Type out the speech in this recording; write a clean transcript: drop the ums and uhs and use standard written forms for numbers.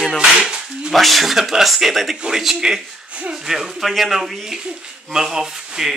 Nový, Bašo, nepraskej tady ty kuličky. Dvě úplně nový mlhovky.